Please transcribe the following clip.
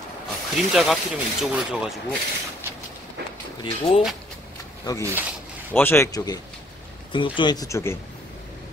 그림자가 하필이면 이쪽으로 져가지고. 그리고 여기 워셔액 쪽에, 등속 조인트 쪽에.